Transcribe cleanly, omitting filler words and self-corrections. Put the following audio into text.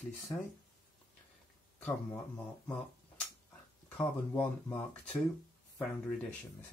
Say Carbon 1 Mark II Founder Edition. This